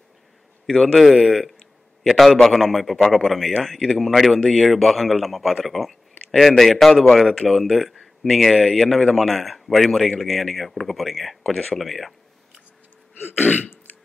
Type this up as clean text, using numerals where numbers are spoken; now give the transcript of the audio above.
இது வந்து 8வது பாகம் நம்ம இப்போ பார்க்க போகிறோங்க ஐயா. இதுக்கு முன்னாடி வந்து 7 பாகங்கள் நம்ம பார்த்துருக்கோம் ஐயா. இந்த 8வது பாகத்தில் வந்து நீங்கள் என்ன விதமான வழிமுறைகளுங்க ஐயா நீங்கள் கொடுக்க போகிறீங்க, கொஞ்சம் சொல்லுங்கள் ஐயா.